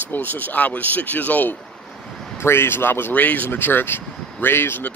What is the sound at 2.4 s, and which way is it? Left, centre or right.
Speech, left.